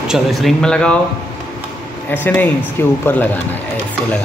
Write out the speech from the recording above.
चलो इस रिंग में लगाओ, ऐसे नहीं, इसके ऊपर लगाना है, ऐसे लगाना।